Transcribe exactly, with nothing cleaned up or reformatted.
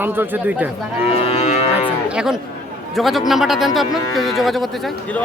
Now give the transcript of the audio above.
দাম চলছে দুইটা। আচ্ছা, এখন যোগাযোগ নাম্বারটা দেন তো আপনার, কেউ যদি যোগাযোগ করতে চায়।